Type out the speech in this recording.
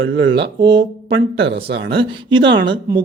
മുകളിലുള്ള ഓപ്പൺ ടെറസാണ്. ഇതാണ്.